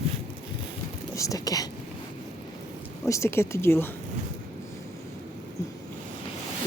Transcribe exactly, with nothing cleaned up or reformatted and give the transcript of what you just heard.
Ось таке. Ось таке то діло.